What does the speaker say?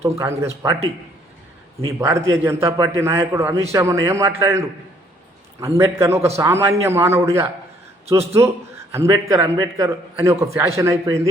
Congress party. మీ Bharatiya Janata party నాయకుడు అమిత్ షా మొన్న ఏం మాట్లాడిండు? అంబేద్కర్ను ఒక సామాన్య మానవుడిగా చూస్తూ అంబేద్కర్ అంబేద్కర్ అని ఒక ఫ్యాషన్ అయిపోయింది.